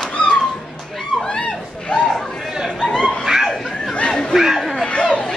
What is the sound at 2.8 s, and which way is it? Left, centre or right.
Dog, centre.